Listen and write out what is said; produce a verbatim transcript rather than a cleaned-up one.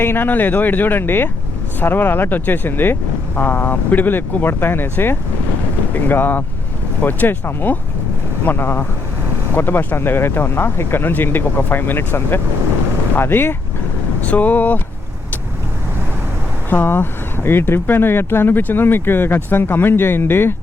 అయినానో లేదో ఇటు చూడండి, సర్వర్ అలర్ట్ వచ్చేసింది, ఆ, పిడుగులు ఎక్కువ పడతాయనేసి. ఇంకా వచ్చేసినాము, మన కొత్త బస్ స్టాండ్ దగ్గర అయితే ఉన్నా. ఇక్కడ నుంచి ఇంటికి ఒక ఫైవ్ మినిట్స్ అంతే అది. సో ఆ, ఈ ట్రిప్ అయినా ఎట్లా అనిపించిందో మీకు ఖచ్చితంగా కమెంట్ చేయండి.